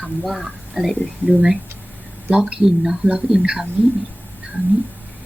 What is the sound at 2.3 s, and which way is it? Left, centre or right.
Speech, right.